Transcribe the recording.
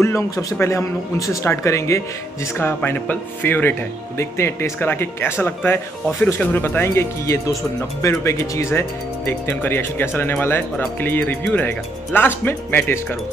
उन लोगों सबसे पहले हम लोग उनसे स्टार्ट करेंगे जिसका पाइनएप्पल फेवरेट है। तो देखते हैं टेस्ट करा के कैसा लगता है और फिर उसके बाद उन्हें बताएंगे कि ये 290 रुपये की चीज़ है। देखते हैं उनका रिएक्शन कैसा रहने वाला है और आपके लिए ये रिव्यू रहेगा। लास्ट में मैं टेस्ट करूँ।